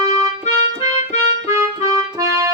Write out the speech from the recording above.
(no speech)